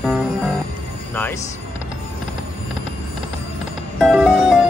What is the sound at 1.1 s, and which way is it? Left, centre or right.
Music, centre.